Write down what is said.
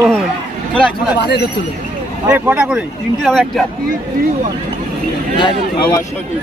কটা করে? তিনটে আবার একটা।